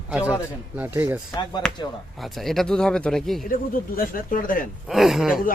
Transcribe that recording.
আচ্ছা। চওড়া দেখেন। না, ঠিক আছে। একবারে চওড়া। আচ্ছা, এটা দুধ হবে তো নাকি? এটা গরু তো দুধ আসে না, তোলা দেখেন। এটা গরু।